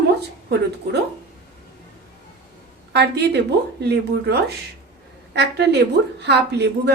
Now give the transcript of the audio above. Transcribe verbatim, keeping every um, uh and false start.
চামচ হলুদ গুঁড়ো, আর দিয়ে দেব লেবুর রস। একটা লেবুর হাফ লেবু।